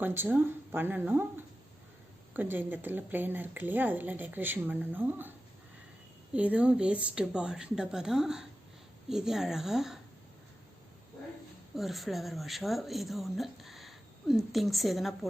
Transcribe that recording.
கொஞ்சம் பண்ணணும். கொஞ்சம் இந்த இடத்துல பிளெயினாக இருக்கு இல்லையா, அதில் டெக்கரேஷன் பண்ணணும். இதுவும் வேஸ்ட்டு டப்பா தான். இது அழகாக ஒரு ஃப்ளவர் வாஷாக ஏதோ ஒன்று திங்ஸ் எதனா.